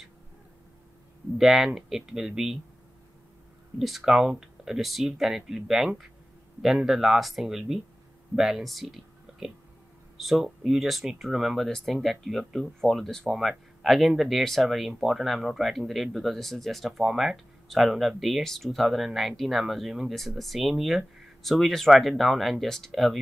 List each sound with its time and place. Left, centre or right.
1.4 s speech: centre
3.7 s speech: centre